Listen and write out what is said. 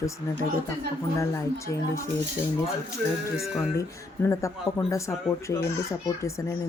చూసినట్టయితే తప్పకుండా లైక్ చేయండి, షేర్ చేయండి, సబ్స్క్రైబ్ చేసుకోండి. నన్ను తప్పకుండా సపోర్ట్ చేయండి. సపోర్ట్ చేస్తేనే నేను.